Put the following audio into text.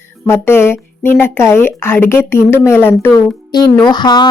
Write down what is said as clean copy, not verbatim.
ಮತ್ತೆ ನಿನ್ನ ಕೈ ಅಡ್ಗೆ ತಿಂದ ಮೇಲಂತೂ ಇನ್ನು.